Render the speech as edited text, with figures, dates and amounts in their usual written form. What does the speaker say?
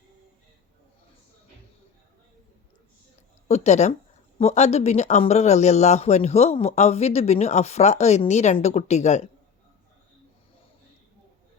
ഉത്തരം: മുഅദ് ബിൻ അംർ റളിയല്ലാഹു അൻഹു, മുഅവ്വിദ് ബിൻ അഫ്രാ എന്നീ രണ്ട് കുട്ടികൾ.